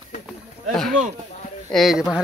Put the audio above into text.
এই যে পাহাড়।